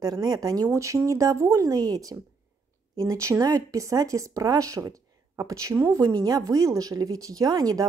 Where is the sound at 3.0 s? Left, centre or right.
Right.